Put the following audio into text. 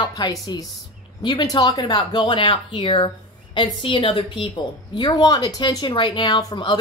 Pisces. You've been talking about going out here and seeing other people. You're wanting attention right now from other